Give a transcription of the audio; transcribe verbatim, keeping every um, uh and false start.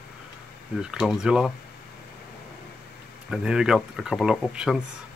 Use Clonezilla. And here you got a couple of options.